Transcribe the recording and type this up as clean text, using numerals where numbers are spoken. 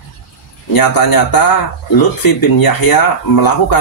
Nyata-nyata Lutfi bin Yahya melakukan